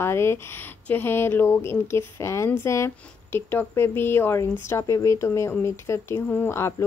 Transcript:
सारे जो हैं लोग इनके फैंस हैं, टिकटॉक पे भी और इंस्टा पे भी। तो मैं उम्मीद करती हूँ आप लोग।